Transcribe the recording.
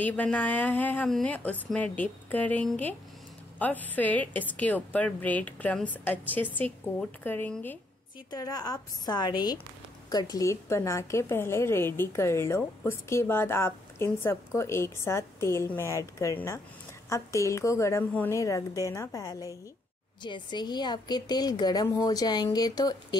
बनाया है हमने उसमें डिप करेंगे और फिर इसके ऊपर ब्रेड क्रम्स अच्छे से कोट करेंगे। इसी तरह आप सारे कटलेट बना के पहले रेडी कर लो। उसके बाद आप इन सबको एक साथ तेल में ऐड करना। आप तेल को गर्म होने रख देना पहले ही। जैसे ही आपके तेल गर्म हो जाएंगे तो।